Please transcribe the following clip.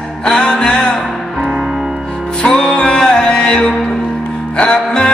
Now, before I open up my